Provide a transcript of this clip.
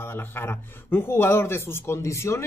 Guadalajara. Un jugador de sus condiciones.